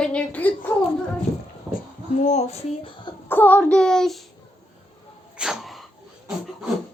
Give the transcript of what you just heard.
Kardeş. Mafi kardeş.